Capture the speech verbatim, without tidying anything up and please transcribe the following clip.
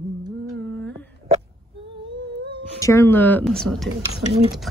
Sharon look. Let's not do this one. We